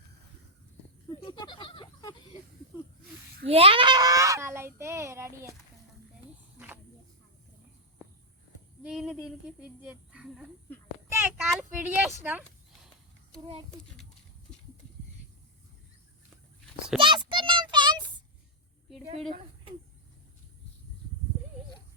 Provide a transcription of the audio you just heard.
అయితే రెడీ చేసుకున్నాం ఫ్రెండ్స్. దీన్ని దీనికి ఫిట్ చేస్తాను. అయితే కాలు ఫిట్ చేసినాం. చేసుకున్నాం ఫ్రెండ్స్. ఫిడు.